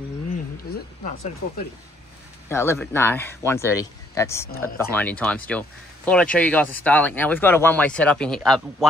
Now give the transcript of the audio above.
Is it? No, it's only 4:30. No, 11. No, 1:30. That's behind in time still. Thought I'd show you guys a Starlink. Now we've got a one-way setup in here,